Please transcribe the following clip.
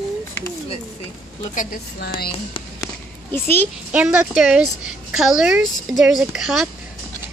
Let's see. Look at this slime. You see? And look, there's colors. There's a cup.